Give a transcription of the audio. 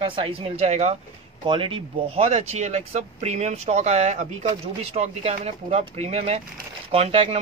का साइज मिल जाएगा। क्वालिटी बहुत अच्छी है, लाइक सब प्रीमियम स्टॉक आया है। अभी का जो भी स्टॉक दिखाया मैंने पूरा प्रीमियम है। कॉन्टैक्ट।